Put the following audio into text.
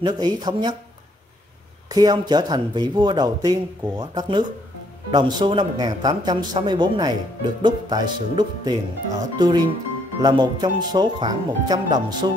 Nước Ý thống nhất, khi ông trở thành vị vua đầu tiên của đất nước. Đồng xu năm 1864 này được đúc tại xưởng đúc tiền ở Turin, là một trong số khoảng 100 đồng xu.